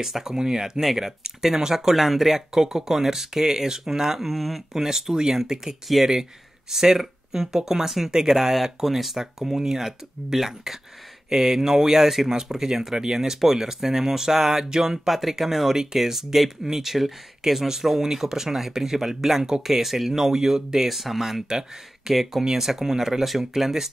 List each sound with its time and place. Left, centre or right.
0.0 s speech: centre
2.5 s speech: centre
9.2 s speech: centre
22.1 s speech: centre